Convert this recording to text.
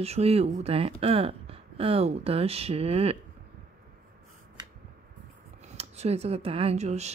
除以5等于2，2 5得10，所以这个答案就是。